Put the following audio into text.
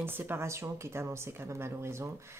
Une séparation qui est annoncée quand même à l'horizon.